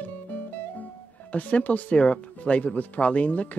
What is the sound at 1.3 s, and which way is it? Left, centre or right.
Speech, left.